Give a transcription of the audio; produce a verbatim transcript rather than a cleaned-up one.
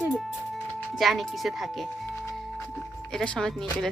জানি কিসে থাকে, এটা সমেত নিয়ে চলে।